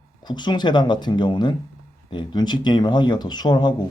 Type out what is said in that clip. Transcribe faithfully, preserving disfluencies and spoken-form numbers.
국숭세단 같은 경우는 네, 눈치 게임을 하기가 더 수월하고.